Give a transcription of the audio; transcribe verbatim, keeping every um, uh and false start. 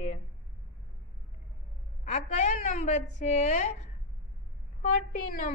આ કયો નંબર છે? Forty number.